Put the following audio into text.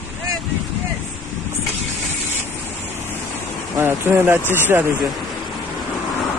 Mana tunnel datchik ishladi уже.